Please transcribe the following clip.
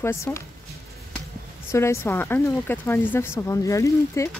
Poissons. Ceux-là, ils sont à 1,99 €, sont vendus à l'unité.